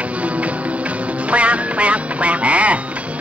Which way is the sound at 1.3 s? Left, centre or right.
Right.